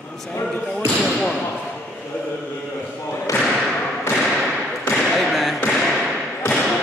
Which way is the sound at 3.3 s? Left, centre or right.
Left.